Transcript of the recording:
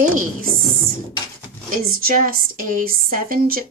Base is just a 7